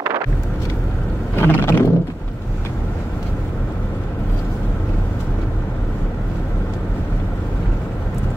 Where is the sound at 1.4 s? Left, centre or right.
Left.